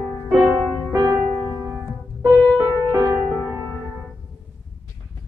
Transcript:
(no speech)